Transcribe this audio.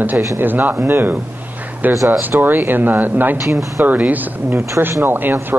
Is not new. There's a story in the 1930s, nutritional